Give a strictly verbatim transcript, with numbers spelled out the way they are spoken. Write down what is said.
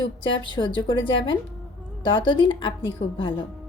চুপচাপ সহ্য করে যাবেন ততদিন আপনি খুব ভালো।